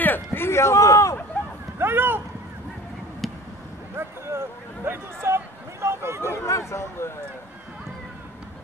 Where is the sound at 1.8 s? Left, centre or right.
Right.